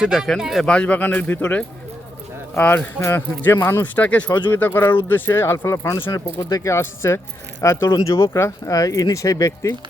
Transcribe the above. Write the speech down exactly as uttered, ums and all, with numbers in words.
দেখেন এ বাঁশবাগানের ভিতরে। আর আহ, যে মানুষটাকে সহযোগিতা করার উদ্দেশ্যে আলফালাহ ফাউন্ডেশনের পক্ষ থেকে আসছে আহ, তরুণ যুবকরা, আহ, ইনি সেই ব্যক্তি।